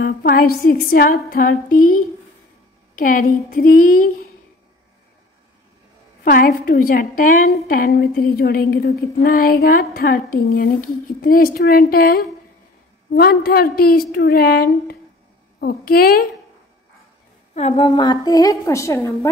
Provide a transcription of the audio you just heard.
5 6 जा 30, कैरी 3, 5 2 जा 10, 10 में 3 जोड़ेंगे तो कितना आएगा? 13। यानी कि कितने स्टूडेंट हैं? 130 स्टूडेंट। ओके, अब हम आते हैं क्वेश्चन नंबर।